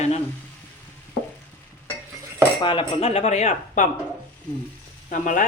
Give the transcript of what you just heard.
പാലപ്പം എന്നല്ല പറയുക, അപ്പം. നമ്മളെ.